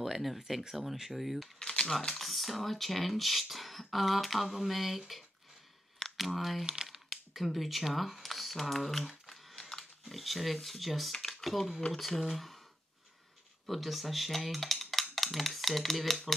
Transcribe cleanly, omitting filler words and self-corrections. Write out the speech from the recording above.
And everything, so I want to show you. Right, so I changed. I will make my kombucha. So literally to just cold water, put the sachet, mix it, leave it for